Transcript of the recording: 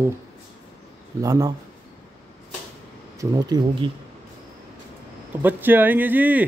लाना चुनौती होगी। तो बच्चे आएंगे जी।